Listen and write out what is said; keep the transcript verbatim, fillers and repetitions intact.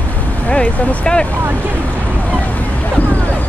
Oh, he's almost got it. Oh, get it, get it, get it, get it. Come on.